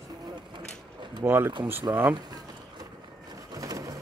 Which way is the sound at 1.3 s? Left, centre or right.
Right.